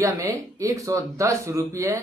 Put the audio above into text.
में 110 रुपये।